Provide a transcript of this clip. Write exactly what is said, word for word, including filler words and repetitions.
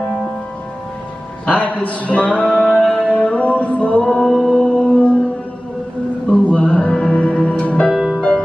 I could smile for a while.